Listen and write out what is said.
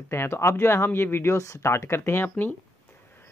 हैं। तो अब जो है हम ये वीडियो स्टार्ट करते हैं अपनी।